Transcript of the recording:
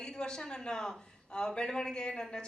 5 ವರ್ಷ ನನ್ನ ಬೆಳವಣಿಗೆ, ನನ್ನ.